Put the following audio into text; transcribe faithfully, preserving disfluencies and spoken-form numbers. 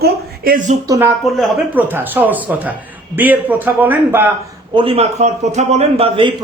এ যুক্ত না করলে হবে প্রথা। সহজ কথা, বিয়ের প্রথা বলেন বা অলিমা খাওয়ার প্রথা বলেন বা যেই।